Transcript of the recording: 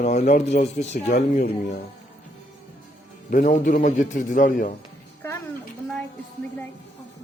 Aylardır alışverişe gelmiyorum ya. Beni o duruma getirdiler ya. Kan bu Nike, üstündeki Nike.